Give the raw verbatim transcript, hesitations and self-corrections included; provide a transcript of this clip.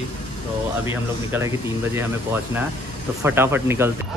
तो अभी हम लोग निकल रहे हैं कि तीन बजे हमें पहुंचना है, तो फटाफट निकलते।